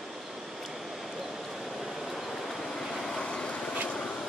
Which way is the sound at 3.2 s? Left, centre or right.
Left.